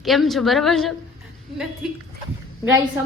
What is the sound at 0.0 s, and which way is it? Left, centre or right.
Speech, centre.